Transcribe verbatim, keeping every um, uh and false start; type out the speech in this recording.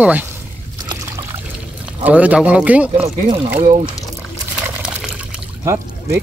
Các bạn. Trời ơi, trời con lau kiến. Cái lau kiến ông nội vô. Hết biết.